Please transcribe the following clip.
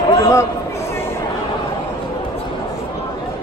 Pick him up.